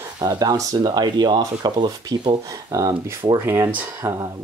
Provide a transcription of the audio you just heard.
Bounced the idea off a couple of people beforehand.